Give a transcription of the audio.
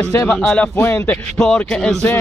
Se va a la fuente, porque en serio.